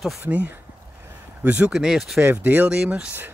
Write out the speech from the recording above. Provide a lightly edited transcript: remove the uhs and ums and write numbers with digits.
Of niet? We zoeken eerst 5 deelnemers.